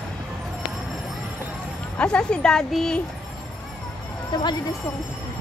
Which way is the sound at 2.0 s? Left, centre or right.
Centre.